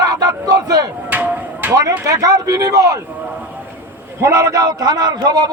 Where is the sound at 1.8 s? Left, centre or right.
Right.